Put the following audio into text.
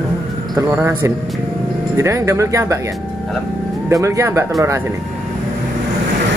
Telur asin. Jenengan damel ki mbak ya? Dalem. Damel ki mbak telur asin ini.